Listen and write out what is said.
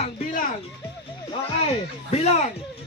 Bilang. Okay, bilang.